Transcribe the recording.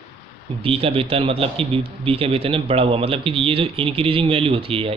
B का वेतन मतलब कि बी का वेतन में बढ़ा हुआ, मतलब कि ये जो इंक्रीजिंग वैल्यू होती है।